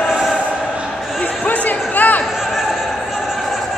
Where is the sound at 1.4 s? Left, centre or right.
Left.